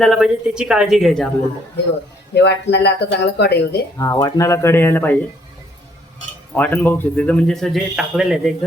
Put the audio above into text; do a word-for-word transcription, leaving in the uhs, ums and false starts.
झाला पाहिजे, त्याची काळजी घ्यायची आपल्याला. हे बघ, हे वाटणाला आता चांगलं कड येऊ दे. हा, वाटणाला कडे यायला पाहिजे. वाटण बघू शकतो इथं, म्हणजे असं जे टाकलेलं आहे ते एकदम.